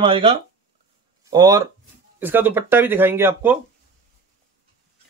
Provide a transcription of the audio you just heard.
आएगा। और इसका दुपट्टा भी दिखाएंगे आपको।